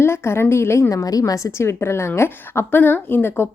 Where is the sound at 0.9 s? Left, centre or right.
Left.